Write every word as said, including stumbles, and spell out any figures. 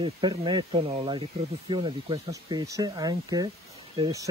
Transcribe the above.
Permettono la riproduzione di questa specie anche eh,